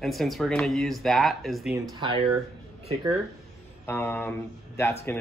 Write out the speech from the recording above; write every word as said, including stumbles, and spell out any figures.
And since we're gonna use that as the entire kicker, um, that's gonna